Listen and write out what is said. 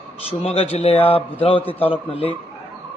ಶಿವಮೊಗ್ಗ ಜಿಲ್ಲೆಯ ಭದ್ರಾವತಿ ತಾಲೂಕಿನಲ್ಲಿ.